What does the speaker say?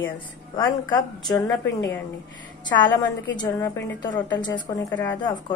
1 cup జొన్న పిండి అండి. చాలా మందికి జొన్న పిండితో రొట్టెలు చేసుకోనికి రాదు.